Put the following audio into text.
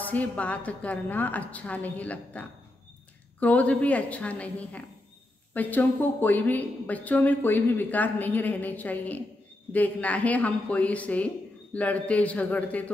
से बात करना अच्छा नहीं लगता। क्रोध भी अच्छा नहीं है। बच्चों में कोई भी विकार नहीं रहने चाहिए। देखना है हम कोई से लड़ते झगड़ते तो।